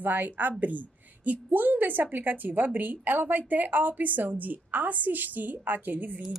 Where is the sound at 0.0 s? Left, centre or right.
Right.